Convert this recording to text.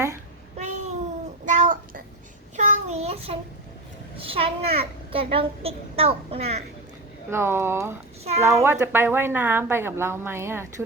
ไม่ เรา ช่วงนี้ฉันน่ะจะลง TikTok น่ะ หรอ ใช่ เราว่าจะไปว่ายน้ำไปกับเราไหมอ่ะชุด